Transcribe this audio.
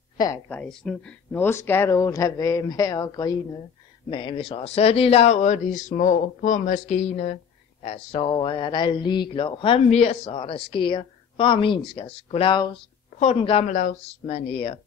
Herr Christen, nu skal du lade være med at grine, men hvis også de laver de små på maskine, ja, så er der ligeglad, hvad mere så der sker, for min skal sgu laves på den gammeldags manér.